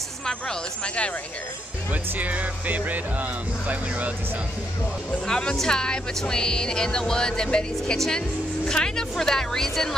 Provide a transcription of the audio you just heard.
This is my bro. This is my guy right here. What's your favorite Fly Royalty song? I'm a tie between In the Woods and Betty's Kitchen. Kind of for that reason.